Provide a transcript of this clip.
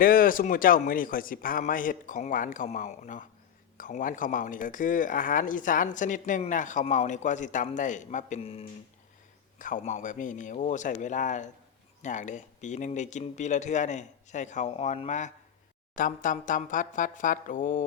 เด้อซุมหมู่เจ้า มื้อนี้ข้อยสิพามาเฮ็ดของหวานข้าวเม่าเนาะ ของหวานข้าวเม่านี่ก็คืออาหารอีสานชนิดหนึ่งนะ ข้าวเม่านี่กว่าสิตำได้มาเป็นข้าวเม่าแบบนี้นี่ โอ้ ใช้เวลายากเด้ ปีหนึ่งได้กินปีละเทื่อนี่ ใช้ข้าวอ่อนมาตำตำตำ ผัดผัดผัด โอ้